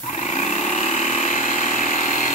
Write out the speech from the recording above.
(no speech)